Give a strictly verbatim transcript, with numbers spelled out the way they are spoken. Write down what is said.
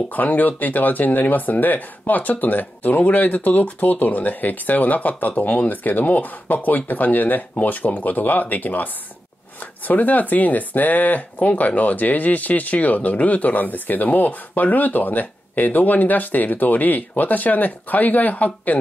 完了っていった形になりますんで、まあちょっとね、どのぐらいで届く等々のね、記載はなかったと思うんですけれども、まあこういった感じでね、申し込むことができます。それでは次にですね、今回のジェージーシー修行のルートなんですけども、まあルートはね、動画に出している通り、私はね、海外派遣。